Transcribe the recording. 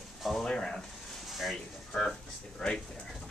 All the way around. There you go. Perfect. Stay right there.